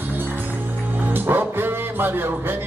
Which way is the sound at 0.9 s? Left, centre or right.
Right.